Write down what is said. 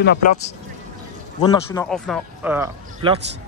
Schöner Platz, wunderschöner offener Platz.